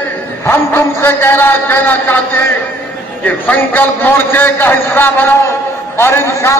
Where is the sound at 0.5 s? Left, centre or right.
Left.